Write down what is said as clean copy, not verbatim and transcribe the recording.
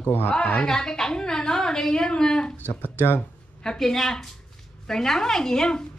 Cô Hợp ở cái cảnh nó đi sập hết trơn. Hợp gì nè, trời nắng hay gì á.